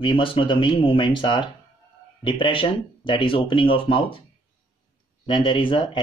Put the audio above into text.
We must know the main movements are depression, that is opening of mouth. Then there is a